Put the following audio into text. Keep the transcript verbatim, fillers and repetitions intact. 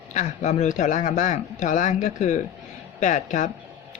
อ่ะ เรามาดูแถวล่างกันบ้าง แถวล่างก็คือ แปด ครับ